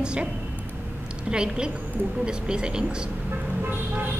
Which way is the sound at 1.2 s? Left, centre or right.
Centre.